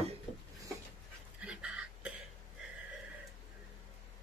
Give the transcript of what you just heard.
And I'm back.